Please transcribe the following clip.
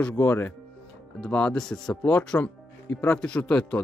Još gore 20 sa pločom i praktično to je to.